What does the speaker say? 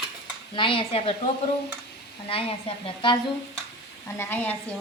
અને અહીંયા છે આપણે ટોપરું અને અહીંયા છે આપણે કાજુ અને અહીંયા છે.